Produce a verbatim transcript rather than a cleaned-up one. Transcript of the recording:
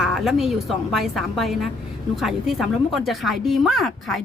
แล้วมีอยู่สองใบสามใบนะหนูขายอยู่ที่สามร้อยเมื่อก่อนจะขายดีมากขาย